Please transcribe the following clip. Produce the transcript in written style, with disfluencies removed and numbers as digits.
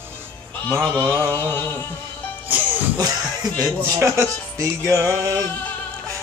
Mama, life had just begun.